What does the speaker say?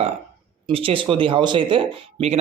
Miss చేసుకోవద్దు ఈ house అయితే. మీకు.